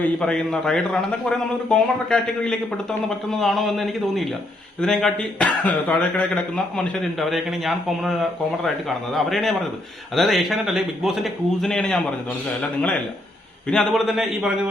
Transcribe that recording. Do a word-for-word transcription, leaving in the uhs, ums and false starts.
ഈ പറയുന്ന റൈഡറാണ് എന്നൊക്കെ പറയുന്നത് നമ്മളൊരു കോമണർ കാറ്റഗറിയിലേക്ക് പെടുത്താൻ പറ്റുന്നതാണോ എന്ന് എനിക്ക് തോന്നിയില്ല. ഇതിനെക്കാട്ടി താഴേക്കിടെ കിടക്കുന്ന മനുഷ്യരുണ്ട്, അവരെയൊക്കെയാണ് ഞാൻ കോമണർ കോമണറായിട്ട് കാണുന്നത്. അവരെയാണ് ഞാൻ പറഞ്ഞത്. അതായത് ഏഷ്യാനെറ്റ് അല്ലെങ്കിൽ ബിഗ് ബോസിന്റെ ക്രൂസിനെയാണ് ഞാൻ പറഞ്ഞത്, മനസ്സിലായില്ല? നിങ്ങളെയല്ല. പിന്നെ അതുപോലെ തന്നെ ഈ പറഞ്ഞ.